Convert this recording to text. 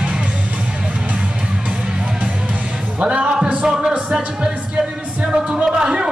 Olha lá, pessoal, número 7 pela esquerda, iniciando o turno barril.